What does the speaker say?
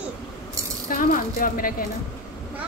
कहाँ मानते हो आप मेरा कहना?